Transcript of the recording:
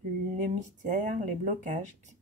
les mystères, les blocages.